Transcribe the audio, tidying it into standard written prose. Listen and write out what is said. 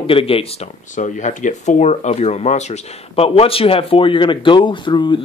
Get a Gatestone. So you have to get 4 of your own monsters. But once you have 4, you're going to go through